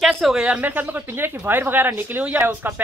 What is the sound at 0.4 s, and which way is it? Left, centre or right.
Speech, centre.